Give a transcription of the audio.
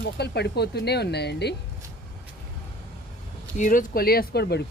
మొక్కలు పడిపోతూనే ఉన్నాయండి. ఈరోజు కొలియాస్ కూడా.